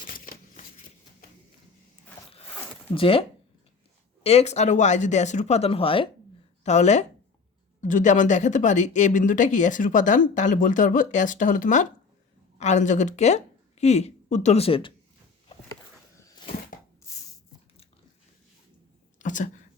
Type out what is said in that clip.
যে এক্স আর ওয়াই যদি এসের উপাদান হয়, তাহলে যদি আমরা দেখাতে পারি এ বিন্দুটা কি এসের উপাদান, তাহলে বলতে পারবো এসটা হলো তোমার আর জগৎকে কি উত্তল সেট। আচ্ছা।